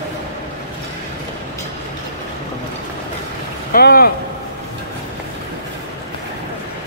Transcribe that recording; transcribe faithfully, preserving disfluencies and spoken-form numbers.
잠깐만. 아!